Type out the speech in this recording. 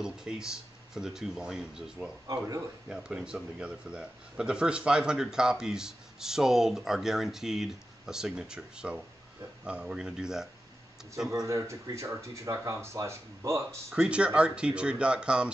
Little case for the two volumes as well. Oh, really? Yeah, putting something together for that. But the first 500 copies sold are guaranteed a signature. So we're going to do that. So go over there to creatureartteacher.com/books. creatureartteacher.com.